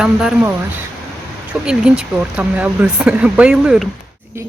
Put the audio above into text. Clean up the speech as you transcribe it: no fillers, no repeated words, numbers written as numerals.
Jandarma var. Çok ilginç bir ortam ya burası. Bayılıyorum. İyi.